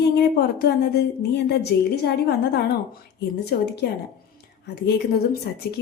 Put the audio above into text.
എങ്ങനെ പുറത്തു വന്നത്? നീ എന്താ ജയിലിൽ ചാടി വന്നതാണോ എന്ന് ചോദിക്കുകയാണ്. അത് കേൾക്കുന്നതും സച്ചിക്ക്